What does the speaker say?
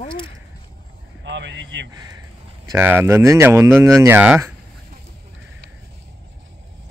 다음에 이김. 자, 넣느냐 못 넣느냐.